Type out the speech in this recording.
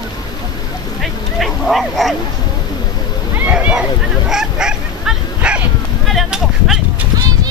Allez, en avant, allez.